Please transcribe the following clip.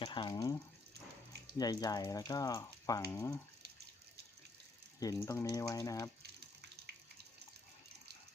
กระถาง ใหญ่ ๆ แล้วก็ฝัง หินตรงนี้ไว้นะครับ